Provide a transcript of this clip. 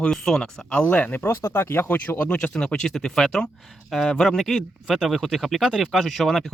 Сонакса. Але не просто так, я хочу одну частину почистити фетром. Виробники фетрових оцих аплікаторів кажуть, що вона підходить.